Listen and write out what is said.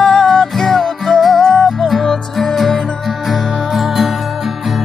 কেউ তো বোঝে না।